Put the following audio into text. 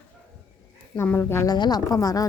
நம்மளுக்கு நல்ல வேளை அப்பா மரம்.